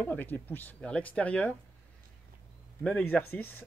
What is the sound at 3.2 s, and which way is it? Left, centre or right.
Speech, left.